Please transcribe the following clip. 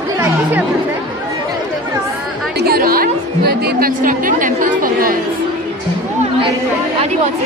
Ziggurat, where they constructed temples for gods.